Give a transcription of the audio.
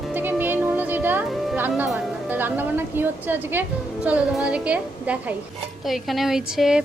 থেকে মেন হলো যেটা রান্না বান্না। তা রান্না বান্না কী হচ্ছে আজকে চলো তোমাদেরকে দেখাই। তো এখানে হয়েছে।